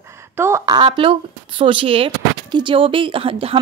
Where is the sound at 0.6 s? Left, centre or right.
Right.